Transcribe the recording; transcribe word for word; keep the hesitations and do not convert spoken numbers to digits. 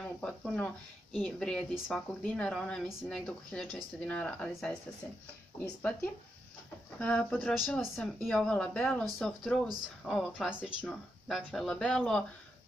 Potpuno i vrijedi svakog dinara, ona je, mislim, negde oko hiljadu šesto dinara, ali zaista se isplati. E, potrošila sam i ovo Labello Soft Rose, ovo klasično, dakle, Labello.